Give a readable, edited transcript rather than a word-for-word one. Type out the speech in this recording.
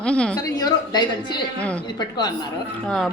సరే ఎవరో దయదలిచి ఇది పెట్టుకో అన్నారు.